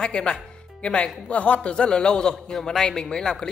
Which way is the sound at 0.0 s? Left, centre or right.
Left.